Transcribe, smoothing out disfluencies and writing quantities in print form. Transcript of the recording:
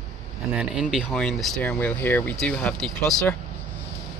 And then in behind the steering wheel here we do have the cluster.